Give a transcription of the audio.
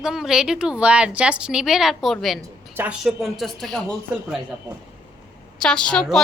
একদম ready to wire, just নিবেন আর পরবেন। 450 টাকা হোলসেল প্রাইস আপু। 400।